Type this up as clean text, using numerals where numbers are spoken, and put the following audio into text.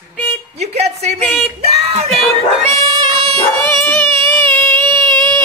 Beep. You can't see me. Beep. No! Beep. Beep.